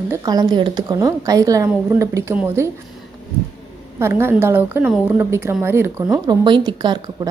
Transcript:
வந்து கலந்து எடுத்துக்கணும். கைகளை நம்ம உருண்டை பிடிக்கும் போது பாருங்கள், இந்த அளவுக்கு நம்ம உருண்டை பிடிக்கிற மாதிரி இருக்கணும். ரொம்பவும் திக்காக இருக்கக்கூடாது.